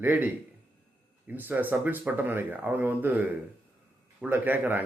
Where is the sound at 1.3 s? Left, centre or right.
Right.